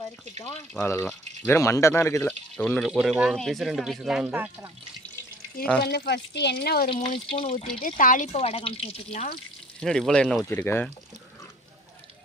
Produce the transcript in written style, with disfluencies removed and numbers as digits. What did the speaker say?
பறிச்சிட்டோம். வாழெல்லாம் வெறும் மண்டை தான் இருக்குது இதில். ஒன்று ஒரு ஒரு பீஸ் ரெண்டு பீஸ் தான் வந்து. பார்க்கலாம். இதுக்கு வந்து ஃபர்ஸ்ட் எண்ணெய் ஒரு 3 ஸ்பூன் ஊற்றிட்டு தாளிப்பு வடகம் சேர்த்துக்கலாம். என்னடி இவ்வளோ எண்ணெய் ஊற்றிருக்க?